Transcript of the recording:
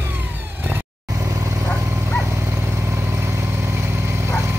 (no speech)